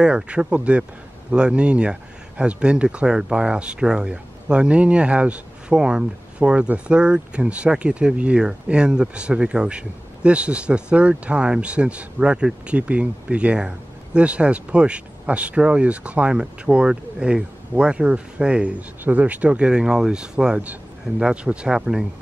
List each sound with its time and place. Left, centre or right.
0.0 s speech: centre